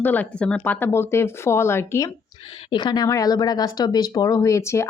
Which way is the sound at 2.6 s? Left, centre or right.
Left.